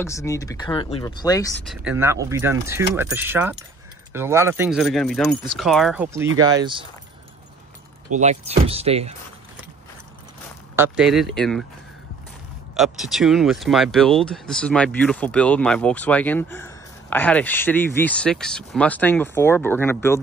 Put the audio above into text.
Plugs need to be currently replaced, and that will be done too at the shop. There's a lot of things that are going to be done with this car. Hopefully you guys will like to stay updated and up to tune with my build. This is my beautiful build, my Volkswagen. I had a shitty V6 Mustang before, but we're gonna build